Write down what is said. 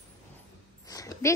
འདི།